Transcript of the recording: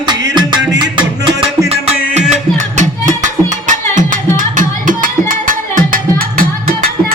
தீருங்கடி பொன்னோரத்தினமே. பச்சரிசி பல்லழகா, பால் போல சொல்லழகா, பார்க்க வந்த.